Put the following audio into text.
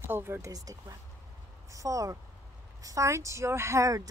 Over this digraph. 4. Find your herd.